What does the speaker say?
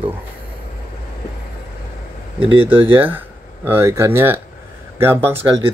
Tuh. Jadi itu aja, ikannya gampang sekali.